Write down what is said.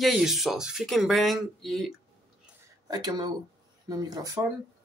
E é isso, pessoal. Fiquem bem e aqui é o meu microfone.